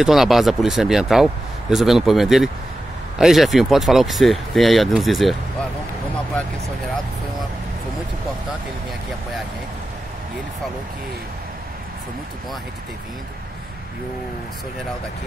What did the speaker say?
Estou na base da Polícia Ambiental, resolvendo o problema dele. Aí, Jefinho, pode falar o que você tem aí a nos dizer. Vamos apoiar aqui o seu Geraldo, foi muito importante ele vir aqui apoiar a gente. E ele falou que foi muito bom a gente ter vindo. E o seu Geraldo aqui,